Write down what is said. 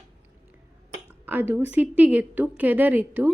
ಅದು ಸಿಟ್ಟಿಗೆದ್ದು ಕೆದರಿತು.